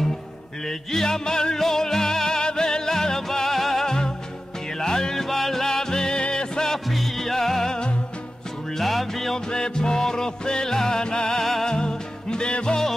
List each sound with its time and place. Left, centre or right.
0.7 s music: centre
6.9 s music: centre
9.5 s music: centre
11.7 s music: centre